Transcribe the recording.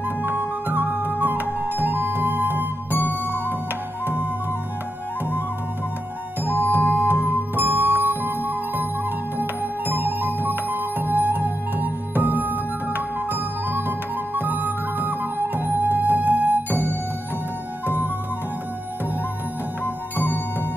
(no speech)